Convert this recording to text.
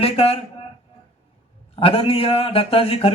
आदरणीय दत्ताजी खरे.